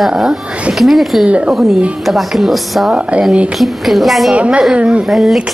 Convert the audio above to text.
كمالة الأغنية تبع كل قصة، يعني كليب كل قصة. يعني.